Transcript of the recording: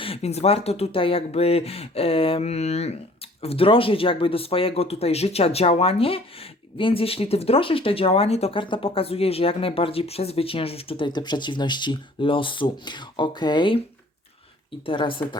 Więc warto tutaj jakby wdrożyć jakby do swojego tutaj życia działanie. Więc jeśli ty wdrożysz te działanie, to karta pokazuje, że jak najbardziej przezwyciężysz tutaj te przeciwności losu. Ok. I teraz tak.